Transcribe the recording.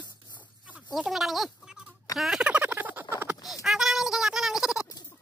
YouTube में डालेंगे। हाँ। आपका नाम नहीं लिखेंगे, अपना नाम लिखेंगे।